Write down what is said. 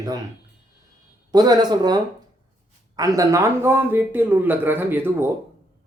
பொதுவாக என்ன சொல்கிறோம்? அந்த நான்காம் வீட்டில் உள்ள கிரகம் எதுவோ